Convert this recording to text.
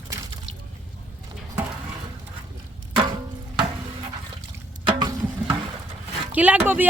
কি লাগবো?